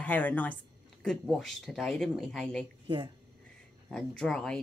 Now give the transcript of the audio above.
Hair a nice good wash today, didn't we, Hayley? Yeah. And dried.